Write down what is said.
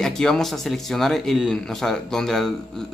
Aquí vamos a seleccionar o sea, donde